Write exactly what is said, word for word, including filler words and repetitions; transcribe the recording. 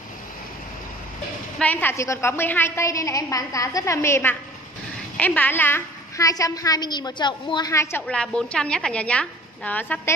Và em thảo chỉ còn có mười hai cây nên là em bán giá rất là mềm ạ. Em bán là hai trăm hai mươi nghìn một chậu, mua hai chậu là bốn trăm nhé cả nhà nhá. Đó, sắp Tết.